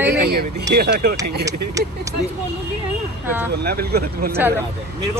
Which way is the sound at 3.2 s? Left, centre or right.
Centre.